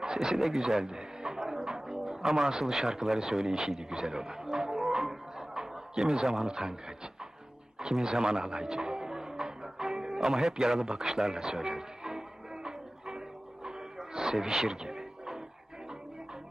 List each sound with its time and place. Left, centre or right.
0.0 s a sound: centre
2.6 s a man's voice: centre
8.9 s music: centre
10.9 s speech: centre
12.6 s music: centre
13.7 s a sound: centre